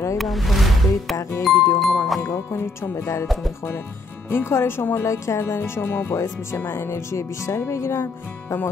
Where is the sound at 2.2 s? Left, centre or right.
Left.